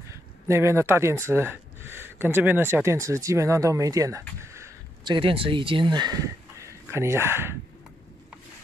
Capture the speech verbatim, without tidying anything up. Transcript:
那边的大电池跟这边的小电池基本上都没电了，这个电池已经，看一下。